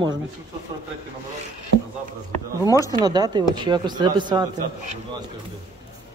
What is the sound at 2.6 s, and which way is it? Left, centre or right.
Speech, centre.